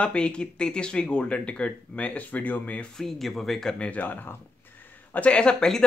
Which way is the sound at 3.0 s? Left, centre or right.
Centre.